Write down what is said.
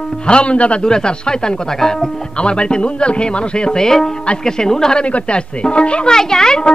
হারামজাদা দুরাচার শয়তান কোথাকার, আমার বাড়িতে নুন জল খেয়ে মানুষ হয়েছে, আজকে সে নুন হারামি করতে আসছে। হ্যাঁ ভাইজান।